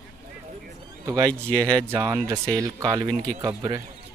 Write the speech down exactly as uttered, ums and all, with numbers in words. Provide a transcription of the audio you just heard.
तो गाइस ये है जॉन रसेल काल्विन की कब्र।